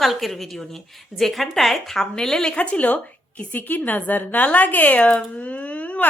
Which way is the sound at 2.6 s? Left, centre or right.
Left.